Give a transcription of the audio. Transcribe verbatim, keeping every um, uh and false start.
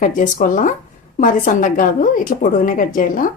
Cut చేసుకోవాలా, మరి సన్నగా కాదు, ఇట్లా పొడుగునే కట్ చేయాలా.